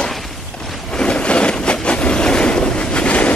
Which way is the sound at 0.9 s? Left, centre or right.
Left.